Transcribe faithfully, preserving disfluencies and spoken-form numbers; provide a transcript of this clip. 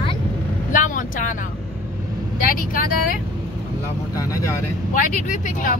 La Montana. Daddy कहाँ जा रहे हैं? ला मोंटाना जा रहे हैं। Why did we pick La